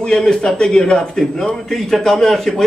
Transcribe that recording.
Przyjmujemy strategię reaktywną, czyli czekamy, aż się pojawi.